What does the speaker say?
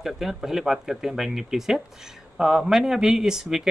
करते हैं और पहले बात करते हैं बैंक निफ्टी से। मैंने अभी इस वीकेंड।